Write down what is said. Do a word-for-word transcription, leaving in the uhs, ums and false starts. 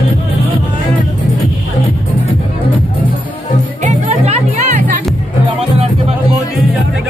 আমাদের।